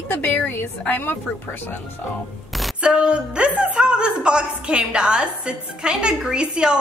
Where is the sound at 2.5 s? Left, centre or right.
Centre.